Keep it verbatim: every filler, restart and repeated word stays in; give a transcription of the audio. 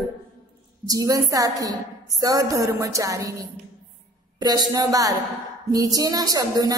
જીવનસાથી, સહધર્મચારિણી. પ્રશ્ન બાર, નીચેના શબ્દોના